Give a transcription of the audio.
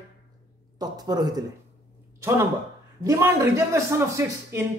ତତ୍ପର ହୋଇଥିଲେ। 6 number, demand reservation of seats in.